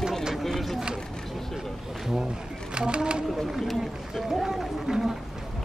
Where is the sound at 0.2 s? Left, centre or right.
Centre.